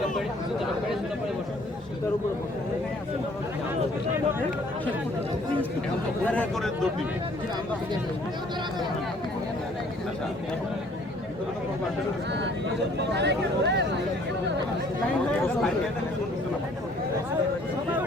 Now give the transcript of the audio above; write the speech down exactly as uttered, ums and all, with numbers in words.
করে দৌড় দিবে।